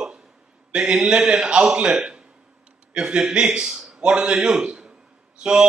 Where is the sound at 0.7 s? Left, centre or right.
Centre.